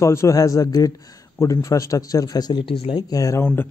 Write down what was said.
Also has a great good infrastructure facilities like around.